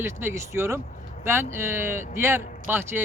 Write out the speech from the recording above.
Belirtmek istiyorum. Ben diğer bahçeye